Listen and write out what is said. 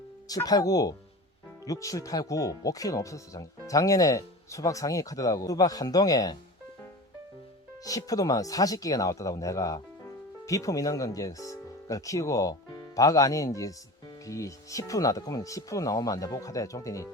7, 8, 9, 6, 7, 8, 9, 5kg는 없었어. 작년에 수박 상이 크더라고. 수박 한 동에 10%만 40개가 나왔더라고. 내가 비품 있는 건 이제 그걸 키우고 박 아닌 이제 이 10% 나왔다. 그러면 10% 나오면 내보고 하대. 종태니.